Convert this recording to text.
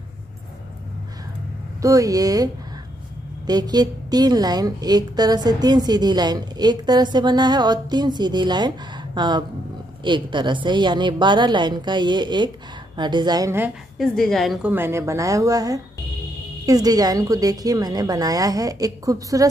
तो ये देखिए 3 लाइन एक तरह से, 3 सीधी लाइन एक तरह से बना है और 3 सीधी लाइन एक तरह से, यानी 12 लाइन का ये एक डिज़ाइन है। इस डिज़ाइन को मैंने बनाया हुआ है। इस डिज़ाइन को देखिए मैंने बनाया है एक खूबसूरत।